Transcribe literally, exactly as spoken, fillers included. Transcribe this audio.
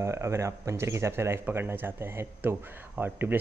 अगर आप पंचर के हिसाब से लाइफ पकड़ना चाहते हैं तो। और ट्यूबलेस।